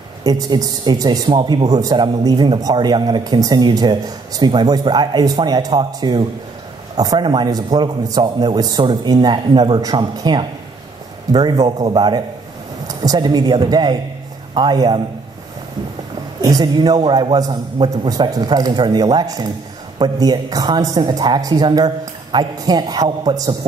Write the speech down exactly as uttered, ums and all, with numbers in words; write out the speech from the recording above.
It's, it's, it's a small people who have said, I'm leaving the party, I'm gonna continue to speak my voice. But I, it was funny, I talked to a friend of mine who's a political consultant that was sort of in that never Trump camp, very vocal about it, and said to me the other day, I, um, he said, you know where I was on with respect to the president during the election, but the constant attacks he's under, I can't help but support.